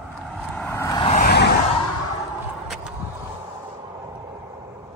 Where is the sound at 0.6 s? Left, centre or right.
Centre; by 1.5 s left.